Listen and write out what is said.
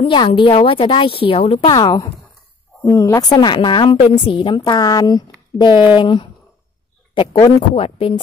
อย่างเดียวว่าจะได้เขียวหรือเปล่า ลักษณะน้ำเป็นสีน้ำตาลแดง แต่ก้นขวดเป็น